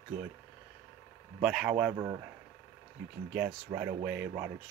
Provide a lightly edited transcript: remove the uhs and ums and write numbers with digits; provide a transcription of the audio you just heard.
Good. But however, you can guess right away Roderick.